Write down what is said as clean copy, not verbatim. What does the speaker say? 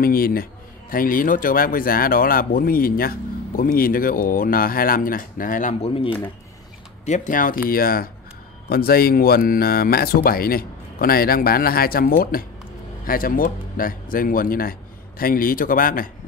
40.000 này. Thanh lý nốt cho các bác với giá đó là 40.000 nhá. 40.000 cho cái ổ N25 như này, N25 40.000 này. Tiếp theo thì con dây nguồn mã số 7 này, con này đang bán là 201 này. 201 đây, dây nguồn như này. Thanh lý cho các bác này.